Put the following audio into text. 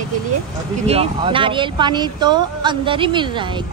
के लिए, क्योंकि नारियल पानी तो अंदर ही मिल रहा है।